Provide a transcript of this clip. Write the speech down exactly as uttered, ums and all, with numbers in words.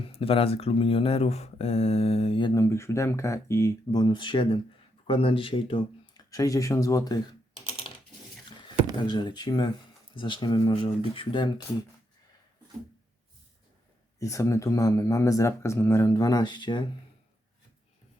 Dwa razy Klub Milionerów, yy, jedną Big Siódemkę i bonus siedem. Wkład na dzisiaj to sześćdziesiąt złotych. Także lecimy. Zaczniemy może od Big Siódemki. I co my tu mamy? Mamy zdrapkę z numerem dwanaście.